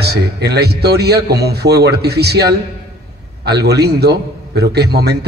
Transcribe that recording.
En la historia como un fuego artificial, algo lindo, pero que es momentáneo.